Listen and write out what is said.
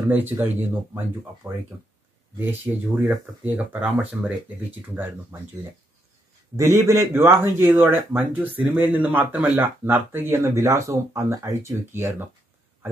നിർണയിച്ചു കഴിഞ്ഞിരുന്നു മഞ്ജു അപ്പോഴേക്കും. ദേശീയ ജൂറിയുടെ പ്രത്യേക പരാമർശം വരെ ലഭിച്ചിട്ടുണ്ടായിരുന്നു മഞ്ജുവിന്. ദിലീപിനെ വിവാഹം ചെയ്തതോടെ മഞ്ജു സിനിമയിൽ നിന്ന് മാത്രമല്ല നർത്തകി എന്ന വിലാസവും അന്ന് അഴിച്ചുവെക്കുകയായിരുന്നു.